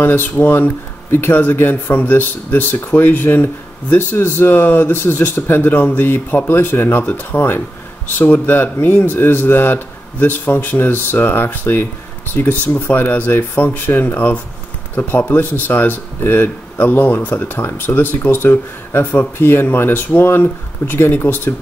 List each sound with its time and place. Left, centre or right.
0.0 s speech: left